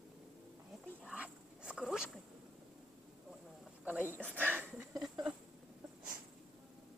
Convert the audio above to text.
А это я с кружкой. Ой, ну нафиг она ест.